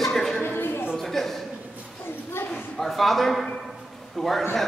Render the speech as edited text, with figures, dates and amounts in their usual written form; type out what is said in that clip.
Scripture goes like this. Our Father, who art in heaven.